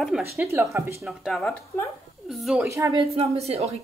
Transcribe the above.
Warte mal, Schnittlauch habe ich noch da. Wartet mal. So, ich habe jetzt noch ein bisschen